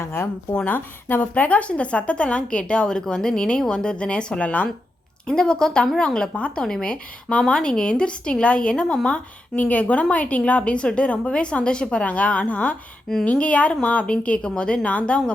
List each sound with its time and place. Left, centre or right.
0.0 s speech: left
0.6 s a woman's voice: left
5.3 s a woman's voice: centre